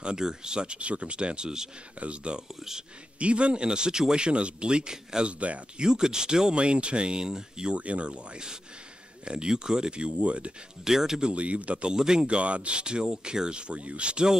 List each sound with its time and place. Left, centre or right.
0.0 s speech: right
3.6 s speech: right
5.2 s speech: right
5.8 s speech: right
6.5 s speech: right
7.7 s speech: right
9.2 s speech: right
10.1 s speech: right
10.8 s speech: centre
11.3 s speech: right
11.9 s speech: right